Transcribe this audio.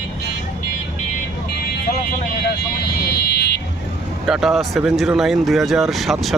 Tata 709 2007।